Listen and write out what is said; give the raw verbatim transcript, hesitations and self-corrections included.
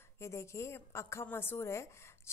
ये देखिए अक्खा मसूर है।